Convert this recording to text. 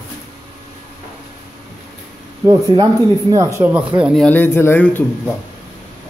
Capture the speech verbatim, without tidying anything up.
לא, צילמתי לפני, עכשיו אחרי, אני אעלה את זה ליוטיוב כבר.